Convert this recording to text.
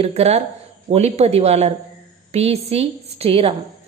இருக்கிறார் ஒளிப்பதிவாளர் PC Sriram.